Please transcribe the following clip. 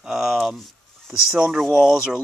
The cylinder walls are a